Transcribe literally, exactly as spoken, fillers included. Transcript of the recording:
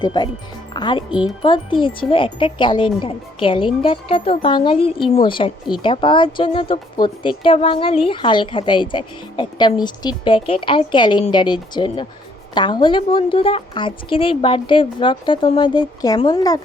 পারি। আর এরপর দিয়েছিল একটা ক্যালেন্ডার। ক্যালেন্ডারটা তো বাঙালির ইমোশান, এটা পাওয়ার জন্য তো প্রত্যেকটা বাঙালি হালখাতায় যায় একটা মিষ্টির প্যাকেট আর ক্যালেন্ডারের জন্য। তাহলে বন্ধুরা, আজকের এই বার্থডে ব্লগটা তোমাদের কেমন লাগলো?